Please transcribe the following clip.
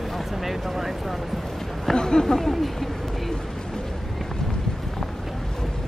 Also, maybe the line's not as long.